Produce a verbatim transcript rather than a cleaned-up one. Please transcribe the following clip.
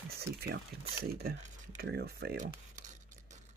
Let's see if y'all can see the drill feel.